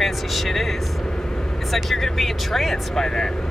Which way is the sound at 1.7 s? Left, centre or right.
Centre.